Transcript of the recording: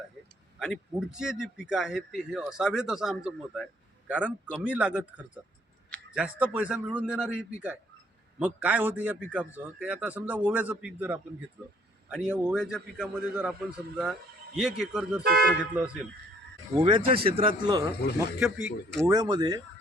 आहे आणि पुढचे जे पिकं आहेत ते हे असावेत असं आमचं मत आहे, कारण कमी लागत खर्चात जास्त पैसा मिळवून देणारे हे पीक आहे. मग काय होते या पिकाचं ते आता समजा ओव्याचं पीक जर आपण घेतलं आणि या ओव्याच्या पिकामध्ये जर आपण समजा 1 एकर जर क्षेत्र घेतलं असेल, ओव्याच्या क्षेत्रातलं मुख्य पीक ओव्यामध्ये.